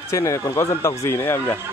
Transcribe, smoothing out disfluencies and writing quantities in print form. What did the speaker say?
Trên này còn có dân tộc gì nữa em nhỉ?